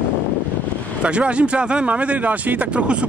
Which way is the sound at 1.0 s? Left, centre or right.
Centre.